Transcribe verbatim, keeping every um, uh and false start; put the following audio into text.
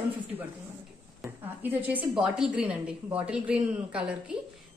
Seven fifty పడుతుంది మనకి. ఆ, ఇది వచ్చేసి బాటిల్ గ్రీన్ అండి. Bottle green colour కి.